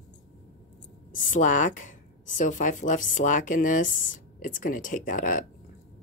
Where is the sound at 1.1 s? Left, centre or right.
Left.